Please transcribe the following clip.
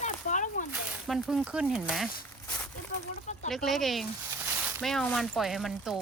That bottom one there. มันเพิ่งขึ้นเห็นไหม Yeah, but what about the เล็กๆเอง ไม่เอามันปล่อยให้มันโต